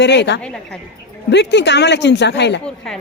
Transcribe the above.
आहे का? आहे ना खाली. भेटतील का आम्हाला चिंचा खायला? भरपूर खायला.